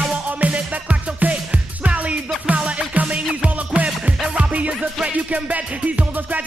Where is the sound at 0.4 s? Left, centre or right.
Right.